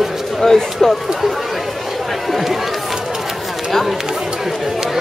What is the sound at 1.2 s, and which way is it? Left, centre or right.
Speech, centre.